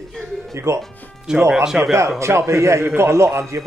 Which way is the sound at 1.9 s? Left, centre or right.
Right.